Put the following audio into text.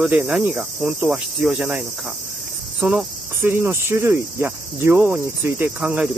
で何が本当は必要じゃないのか、その薬の種類や量について考える。